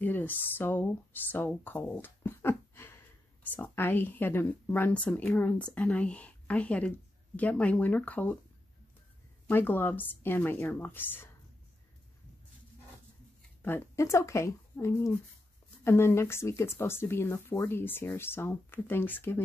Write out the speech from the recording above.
It is so, so cold. So I had to run some errands, and I had to get my winter coat, my gloves, and my earmuffs. But it's okay. I mean, and then next week it's supposed to be in the 40s here, so for Thanksgiving.